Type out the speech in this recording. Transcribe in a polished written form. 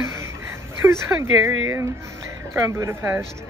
Who's Hungarian from Budapest.